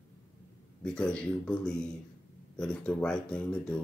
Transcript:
Because you believe that it's the right thing to do.